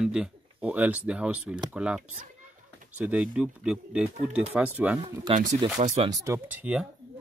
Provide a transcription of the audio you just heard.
Day, or else the house will collapse. So they put the first one. You can see the first one stopped here.